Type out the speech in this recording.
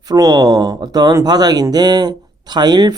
Floor, 어떤 바닥인데 타일.